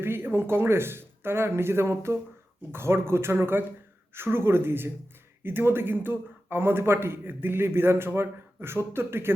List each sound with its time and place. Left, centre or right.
0.0 s speech: right